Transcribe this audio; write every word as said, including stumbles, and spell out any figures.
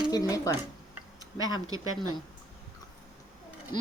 กินนี้ก่อน แม่ทำคลิปแป๊บหนึ่ง